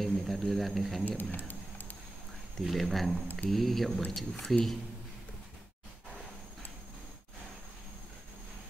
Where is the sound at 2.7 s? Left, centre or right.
Centre.